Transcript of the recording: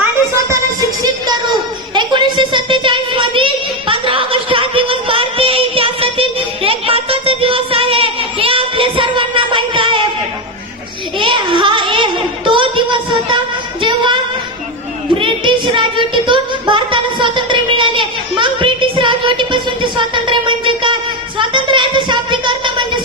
आणि स्वतःला शिक्षित करू. 1947 मधील 15 ऑगस्ट हा दिवस भारतीय इतिहासातील एक महत्वाचा दिवस आहे, हे आपल्या सर्वांना माहित आहे. तो दिवस होता जेव्हा ब्रिटिश राजवटीतून भारताला स्वातंत्र्य मिळाले. मग ब्रिटिश राजवटीपासूनचे स्वातंत्र्य म्हणजे काय? स्वातंत्र्याचा शाब्दिक अर्थ म्हणजे.